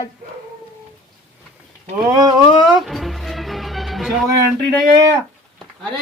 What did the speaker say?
ઓ ઓ, પૂછ્યા વગર એન્ટ્રી નહીં. અરે.